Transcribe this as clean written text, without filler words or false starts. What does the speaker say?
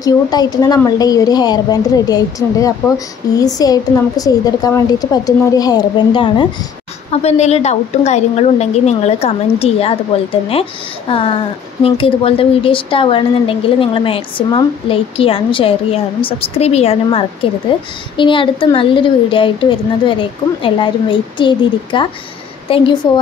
ക്യൂട്ടായിട്ട് തന്നെ നമ്മളുടെ ഈ ഒരു hair band ready ആയിട്ടുണ്ട്. അപ്പോൾ ഈസി ആയിട്ട് നമുക്ക് ചെയ്തെടുക്കാൻ വേണ്ടിയിട്ട് പറ്റുന്ന ഒരു ഹെയർ ബാൻഡാണ്. അപ്പോൾ എന്തെങ്കിലും ഡൗട്ടും കാര്യങ്ങളും ഉണ്ടെങ്കിൽ നിങ്ങൾ കമൻറ്റ് ചെയ്യുക. അതുപോലെ തന്നെ നിങ്ങൾക്ക് ഇതുപോലത്തെ വീഡിയോ ഇഷ്ടമാവുകയാണെന്നുണ്ടെങ്കിൽ നിങ്ങൾ മാക്സിമം ലൈക്ക് ചെയ്യാനും ഷെയർ ചെയ്യാനും സബ്സ്ക്രൈബ് ചെയ്യാനും മറക്കരുത്. ഇനി അടുത്ത നല്ലൊരു വീഡിയോ ആയിട്ട് വരുന്നത് വരേക്കും എല്ലാവരും വെയിറ്റ് ചെയ്തിരിക്കുക. Thank you for.